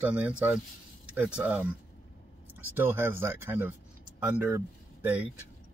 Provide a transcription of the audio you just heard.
On the inside, it's still has that kind of underbaked.